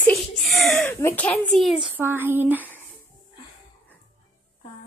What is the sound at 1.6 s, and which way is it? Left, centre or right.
Child singing, centre.